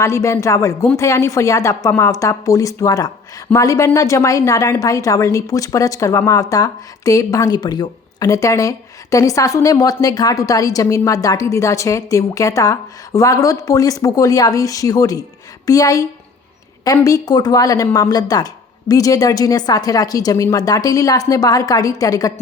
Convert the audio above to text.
માલીબેન રાવળ ગુમ થયાની ફરિયાદ આપવામાં આવતા પોલીસ દ્વારા માલીબેનના જમાઈ નારાયણભાઈ રાવળની પૂછપરછ કરવામાં આવતા તે ભાંગી પડ્યો અને તેણે તેની સાસુને મોતને ઘાટ ઉતારી જમીનમાં દાટી દીધા છે તેવું કહેતા વાગડોદ પોલીસ બુકોલી આવી શિહોરી પીઆઈ એમબી કોટવાલ અને મામલતદાર બીજે દરજીને સાથે રાખી જમીનમાં દાટેલી લાશને બહાર કાઢી ત્યારે ઘટના.